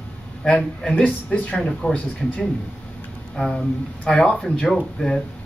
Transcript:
And this trend, of course, has continued. I often joke that